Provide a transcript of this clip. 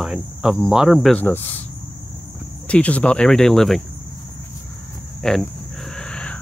Of modern business teach us about everyday living? And